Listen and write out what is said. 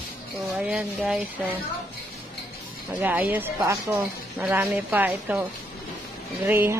So, ayan guys. So, mag-aayos pa ako. Marami pa ito. Gray.